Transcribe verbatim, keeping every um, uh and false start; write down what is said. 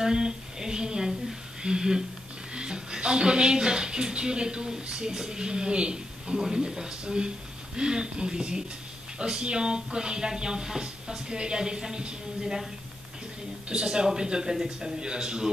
Génial. On connaît d'autres cultures et tout, c'est c'est génial. Oui, on connaît des personnes, on visite. Aussi, on connaît la vie en France parce qu'il y a des familles qui nous hébergent. C'est très bien. Tout ça, c'est rempli de plein d'expériences.